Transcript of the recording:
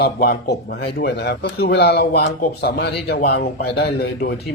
รับวางกบมาให้ด้วยนะครับ ก็คือเวลาเราวางกบสามารถที่จะวางลงไปได้เลยโดยที่